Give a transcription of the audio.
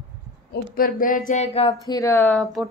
ऊपर बैठ जाएगा, फिर।